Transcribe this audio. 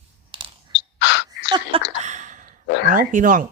เอาพี่น้อง